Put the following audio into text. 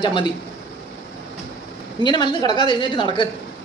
ചമ്മന്തി. ഇങ്ങനെ മലന്ന് കിടക്കാതെ എഴുന്നേറ്റ് നടക്ക്.